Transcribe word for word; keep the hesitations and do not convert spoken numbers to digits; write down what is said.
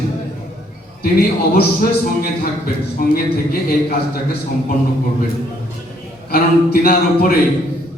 তিনি অবশ্যই সঙ্গে থাকবেন, সঙ্গে থেকে এই কাজটাকে সম্পন্ন করবেন, কারণ তিনার উপরে।